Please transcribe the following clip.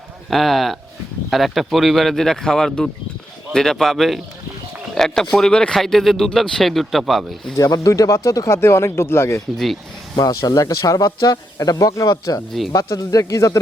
হ্যাঁ, আর একটা পরিবারে যেটা খাওয়ার দুধ যেটা পাবে, একটা পরিবারে খাইতে যে দুধ লাগে সেই দুধটা পাবে। জি, আবার দুইটা বাচ্চা তো খাতে অনেক দুধ লাগে। জি। মাশাআল্লাহ, একটা ষাঁড় বাচ্চা, একটা বকনা বাচ্চা। জি। বাচ্চা দুধ কি জাতের?